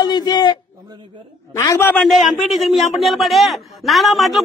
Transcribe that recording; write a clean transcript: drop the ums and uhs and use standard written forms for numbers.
తీసి నాగబాబు అండి ఎంపీటీసీ మీ ఎంపీ నిలబడి నానా మాటలు.